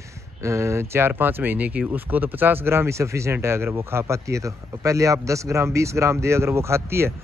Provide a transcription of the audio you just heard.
4-5 महीने की, उसको तो 50 ग्राम ही सफिशिएंट है अगर वो खा पाती है तो। पहले आप 10 ग्राम 20 ग्राम दे, अगर वो खाती है।